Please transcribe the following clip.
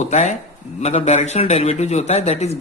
होता है, मतलब डायरेक्शनल डेरिवेटिव जो होता है, that is.